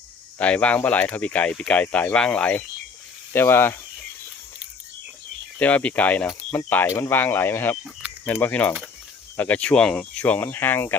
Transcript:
ตายว่างบ่หลายเท่าปีกายปีกายตายว่างหลาย แต่ว่าปีกายนะมันตายมันว่างหลายไหมครับแม่นบ่พี่น้อง แล้วก็ช่วงมันห่างกัน